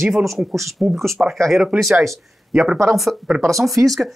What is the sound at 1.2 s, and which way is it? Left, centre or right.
Speech, right.